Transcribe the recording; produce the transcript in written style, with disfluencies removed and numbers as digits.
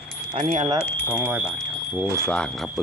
อันนี้อันละ200 บาทครับ โอ้สร้างครับ